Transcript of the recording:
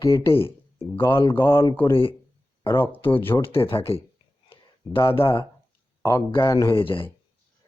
কেটে গল গল করে রক্ত ঝরতে থাকে। দাদা অজ্ঞান হয়ে যায়।